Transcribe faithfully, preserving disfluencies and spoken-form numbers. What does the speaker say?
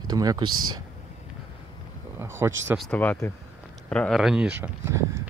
Тому якось хочеться вставати раніше.